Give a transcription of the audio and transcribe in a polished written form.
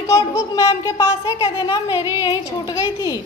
Record book ma'am के पास है, कह देना मेरी यहीं छूट गई थी।